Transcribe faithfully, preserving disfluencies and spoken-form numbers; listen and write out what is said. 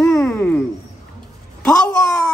うん、パワ